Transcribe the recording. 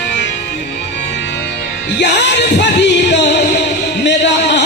यार फरीदा मेरा।